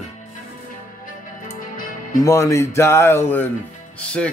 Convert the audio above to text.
Money dialing. 6.